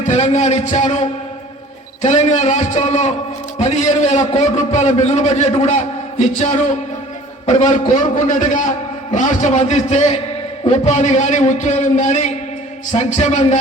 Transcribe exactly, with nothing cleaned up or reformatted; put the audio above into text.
తెలంగాణ ఇచ్చాను. తెలంగాణ రాష్ట్రంలో పదిహేను వేల కోట్ల రూపాయల మిగులు బడ్జెట్ కూడా ఇచ్చాను. మరి వారు కోరుకున్నట్టుగా రాష్ట్రం అందిస్తే ఉపాధి కానీ, ఉద్యోగం కానీ, సంక్షేమం.